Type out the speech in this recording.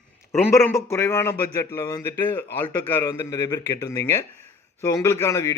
ரொம்ப ரொம்ப குறைவான பட்ஜெட்டில் வந்துட்டு ஆல்டோ கார் வந்து நிறைய பேர் கேட்டிருந்தீங்க. ஸோ உங்களுக்கான வீடியோ.